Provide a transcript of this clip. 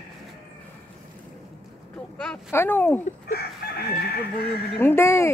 Ano? Hindi.